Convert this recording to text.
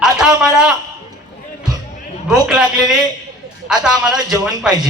आता आम्हाला भूक लागलेली, आता आम्हाला जेवण पाहिजे.